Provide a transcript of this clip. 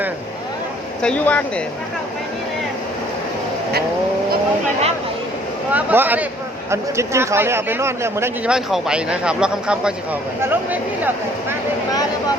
ใส่อยู่ว่างเด้ เข้าไปนี่แหละ โอ้ ว่าอันกินข้าวแล้วไปนอนแล้วมื้อนั้นกินพานเข้าไปนะครับรอค่ำๆก็สิเข้าไป ก็ลงเวทีแล้วก็มาเลย มาเลยบ่